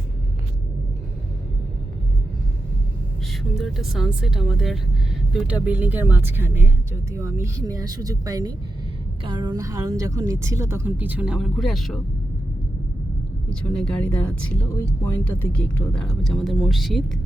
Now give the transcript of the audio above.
সুন্দর একটা সানসেট আমাদের দুইটা বিল্ডিংয়ের মাঝখানে, যদিও আমি নেওয়ার সুযোগ পাইনি, কারণ হারুন যখন নিচ্ছিল তখন পিছনে আবার ঘুরে আসো, পিছনে গাড়ি দাঁড়াচ্ছিল। ওই পয়েন্টটাতে গিয়ে একটু দাঁড়াবো যে আমাদের মসজিদ।